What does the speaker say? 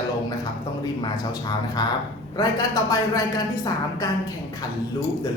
ลงนะครับ ต้องรีบมาเช้าๆนะครับ รายการต่อไปรายการที่ 3 การแข่งขัน Loop the